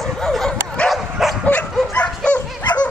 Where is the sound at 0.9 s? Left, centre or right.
Centre.